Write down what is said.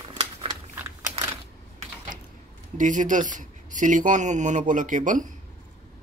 This is the silicone monopolar cable.